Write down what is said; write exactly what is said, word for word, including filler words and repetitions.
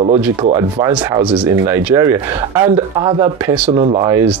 Technological advanced houses in Nigeria and other personalized.